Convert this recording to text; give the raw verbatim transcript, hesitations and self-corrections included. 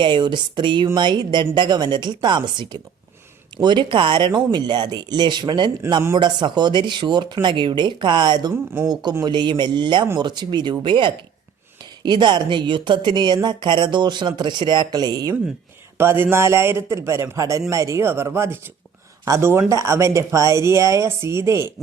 ഒരു സ്ത്രീയുമായി ദണ്ഡകവനത്തിൽ താമസിക്കുന്നു. ഒരു കാരണവുമില്ലാതെ ലക്ഷ്മണൻ നമ്മുടെ സഹോദരി ശൂർപ്പണഖയുടെ കാതും മൂക്കും മുലയുമെല്ലാം മുറിച്ച് വിരൂപയാക്കി. ഇതറിഞ്ഞ് യുദ്ധത്തിന് എന്ന ഖരദൂഷണ ത്രിശിരാക്കളെയും പതിനാലായിരത്തിൽ പരം ഭടന്മാരെയും അവർ വധിച്ചു. അതുകൊണ്ട് അവന്റെ ഭാര്യയായ സീതയെ.